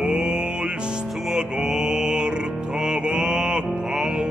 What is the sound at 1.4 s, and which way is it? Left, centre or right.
Music, right.